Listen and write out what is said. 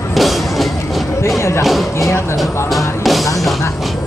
Peb nyuag zam txuj kev ntawm lawv kom ib laav zog na.